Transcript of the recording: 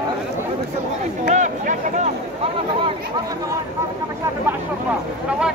يا شباب، مشاكل مع الشرطة.